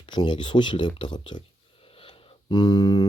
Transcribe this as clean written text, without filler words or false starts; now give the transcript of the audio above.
집중력이 소실되었다 갑자기.